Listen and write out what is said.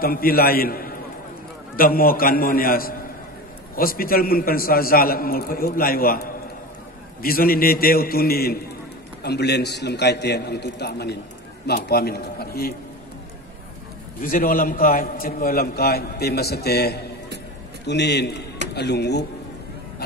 Tampi lai in, dammo kanmo nia hospital mun pansa zalat mol pho op lai ua. Vision i nei te u tuni in ambulance lamkai ten ang tut ta manin Mangpa min ka phat hi. UZO lamkai, ZYA lamkai, pe masa te, tuni in a lung u, a